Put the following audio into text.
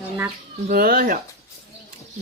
หนัก เบ้อเหรอ